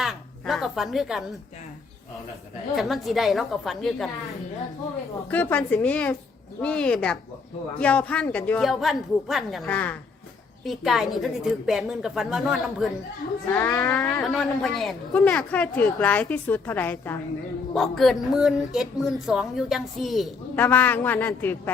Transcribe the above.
างเราก็ฝันคือกัน จ้า คันมันสิได้เราก็ฝันคือกัน คือเพิ่นสิมีแบบเกี่ยวพันกันอยู่ เกี่ยวพันผูกพันกัน ค่ะ ปีกายนี่เพิ่นสิถือ80,000ก็ฝันว่านอนน้ำเพิ่น อ่าม านอนน้ำพะแยน คุณแม่เคยถือหลายที่สุดเท่าไหร่จ้ะ บ่เกิน11,000 12,000อยู่จังซี่ แต่ว่างวดนั้นถือ